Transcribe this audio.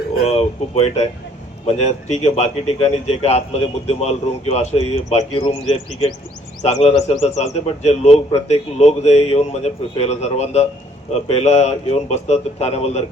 खूप वाईट आहे. म्हणजे ठीक आहे, बाकी ठिकाणी जे काय आतमध्ये मुद्देमाल रूम किंवा असे बाकी रूम जे ठीक आहे, चांगलं नसेल तर चालते, बट जे लोक, प्रत्येक लोक जे येऊन म्हणजे पहिलं सर्वांना पहिला येऊन बसतात ठाणे हवालदार.